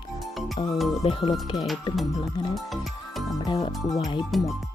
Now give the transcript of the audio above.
ബഹളമൊക്കെ ആയിട്ട് നമ്മളങ്ങനെ നമ്മുടെ വൈബ്.